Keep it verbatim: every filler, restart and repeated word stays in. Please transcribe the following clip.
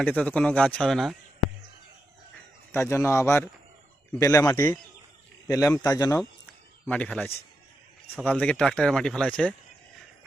মাটিতে তো কোনো গাছ হবে না, তার জন্য আবার বেলে মাটি পেলাম, তার জন্য মাটি ফেলাইছি। সকাল থেকে ট্রাক্টরে মাটি ফেলাইছে।